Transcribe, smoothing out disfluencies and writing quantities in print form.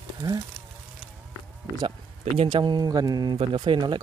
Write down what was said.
Đó. Bụi rậm. Tự nhiên trong gần vườn cà phê nó lại.